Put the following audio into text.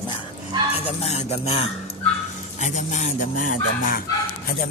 אדמה, אדמה, אדמה, אדמה, אדמה, אדמה.